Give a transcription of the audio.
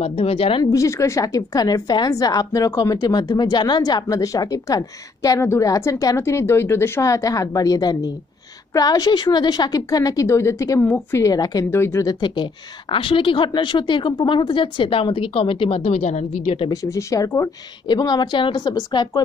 মাধ্যমে জানান। বিশেষ করে শাকিব খানের ফ্যান্সরা, আপনারা কমেন্টের মাধ্যমে জানান যে আপনাদের শাকিব খান কেন দূরে আছেন, কেন তিনি দরিদ্রদের সহায়তায় হাত বাড়িয়ে দেননি। প্রায়শই শোনা যায় শাকিব খান নাকি দরিদ্র থেকে মুখ ফিরিয়ে রাখেন দরিদ্রদের থেকে। আসলে কি ঘটনার সত্যি এরকম প্রমাণ হতে যাচ্ছে, তা আমাদেরকে কমেন্টের মাধ্যমে জানান। ভিডিওটা বেশি বেশি শেয়ার করুন এবং আমার চ্যানেলটা সাবস্ক্রাইব করে।